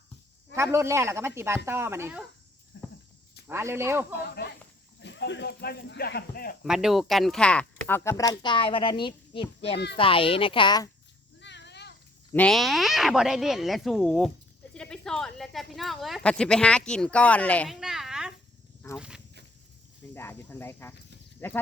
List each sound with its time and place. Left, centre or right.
0.5 s speech: centre
2.7 s a sound: left
3.4 s speech: centre
4.1 s speech: left
6.7 s speech: centre
11.3 s a sound: left
12.3 s speech: centre
20.1 s speech: centre